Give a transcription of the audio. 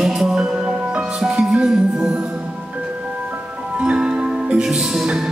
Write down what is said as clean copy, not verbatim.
J'entends ce qui vient me voir et je sais.